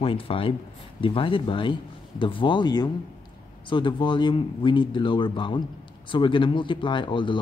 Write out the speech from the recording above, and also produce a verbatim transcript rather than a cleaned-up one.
point five divided by the volume. So the volume, we need the lower bound. So we're gonna multiply all the